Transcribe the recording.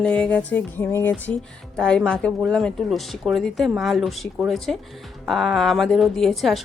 লেগে গেছে, ঘেমে গেছি, তাই মাকে বললাম একটু লস্যি করে দিতে। মা লস্যি করেছে, আমাদেরও দিয়েছে। আর।